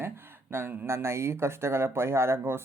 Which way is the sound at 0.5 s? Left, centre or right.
Right.